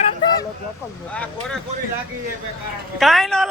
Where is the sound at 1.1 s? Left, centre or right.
Centre.